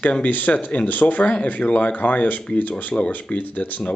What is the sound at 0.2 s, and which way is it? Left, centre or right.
Speech, left.